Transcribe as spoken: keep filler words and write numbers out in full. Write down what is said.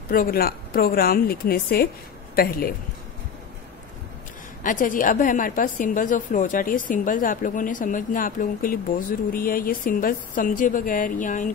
Programme लिखने से पहले। अच्छा जी, अब है हमारे पास symbols of flow chart. ये सिंबल्स आप लोगों ने समझना आप लोगों के लिए बहुत ज़रूरी है। ये सिंबल्स समझे बगैर या इन।